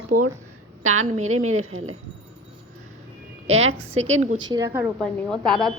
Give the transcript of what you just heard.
কাপড় টান মেরে মেরে ফেলে, এক সেকেন্ড গুছিয়ে রাখার উপায় নেই। ও তাড়াতাড়ি।